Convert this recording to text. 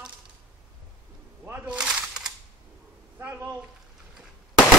Ładuj! Salwą!